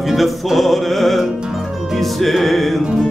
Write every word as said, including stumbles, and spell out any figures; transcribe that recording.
Vida fora, dizendo.